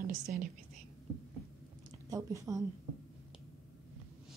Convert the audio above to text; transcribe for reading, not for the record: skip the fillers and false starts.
Understand everything. That would be fun.